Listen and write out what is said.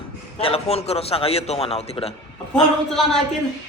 त्याला फोन करून सांगा, येतो म्हणावं तिकडं. फोन उचला नाही ते.